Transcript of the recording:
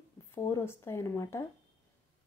4 వస్తాయన్నమాట.